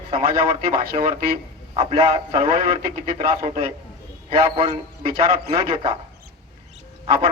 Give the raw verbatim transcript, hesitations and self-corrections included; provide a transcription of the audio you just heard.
समाजावरती, भाषेवरती, आपल्या चळवळीवरती किती त्रास होतोय हे आपण विचारात न घेता आपण.